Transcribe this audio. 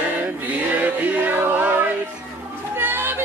Wir dir heut.